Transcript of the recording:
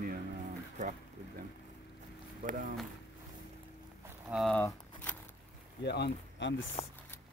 Crop with them. But yeah, on this.